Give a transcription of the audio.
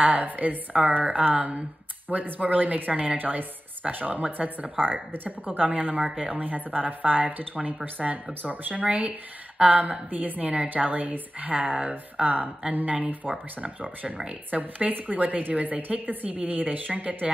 Have is our what really makes our nanojellies special and what sets it apart. The typical gummy on the market only has about a 5 to 20% absorption rate. These nanojellies have a 94% absorption rate. So basically what they do is they take the CBD, they shrink it down.